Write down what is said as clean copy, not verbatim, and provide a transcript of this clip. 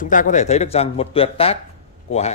Chúng ta có thể thấy được rằng một tuyệt tác của hãng.